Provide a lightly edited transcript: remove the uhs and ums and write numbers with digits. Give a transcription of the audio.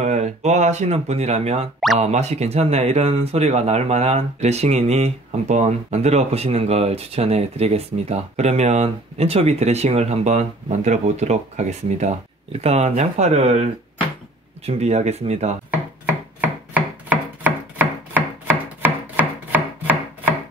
좋아하시는 분이라면 아, 맛이 괜찮네 이런 소리가 날 만한 드레싱이니 한번 만들어 보시는 걸 추천해 드리겠습니다. 그러면 엔초비 드레싱을 한번 만들어 보도록 하겠습니다. 일단 양파를 준비하겠습니다.